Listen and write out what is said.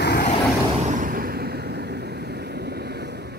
(no speech)